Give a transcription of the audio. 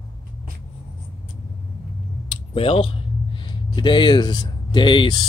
Well, today is day